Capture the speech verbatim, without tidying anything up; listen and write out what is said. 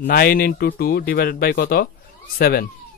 Nine into two divided by কত? Seven.